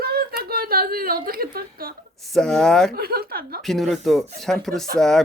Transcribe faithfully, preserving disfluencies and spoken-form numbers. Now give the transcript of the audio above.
닦으면 나중에 어떻게 닦아? 싹 비누를 또 샴푸를 싹.